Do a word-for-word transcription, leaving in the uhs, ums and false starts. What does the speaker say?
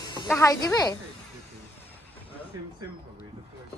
তা হাই দিবে? Same same হবে এটা তো।